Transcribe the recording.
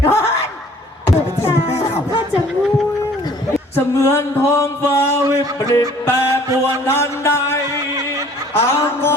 ไปเถียงแม่เขา ถ้าจะง่วง เสมือนท้องฟ้าวิปริตแปรปรวนทันใด เอา